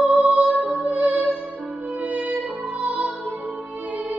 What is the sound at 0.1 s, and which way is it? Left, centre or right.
Music, right.